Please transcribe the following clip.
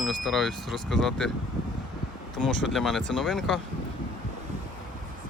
Стараюсь розказати, тому що для мене це новинка.